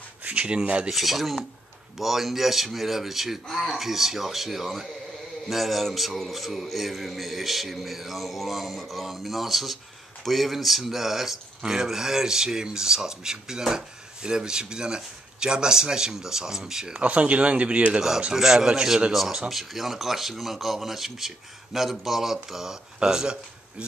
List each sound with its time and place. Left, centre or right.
0.2 s speech: right
0.8 s a man's voice: centre
17.0 s speech: right
18.3 s speech: centre
19.5 s a man's voice: centre